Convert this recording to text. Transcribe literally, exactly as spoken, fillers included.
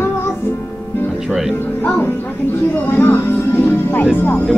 That's right. Oh, my computer went off by itself. It, it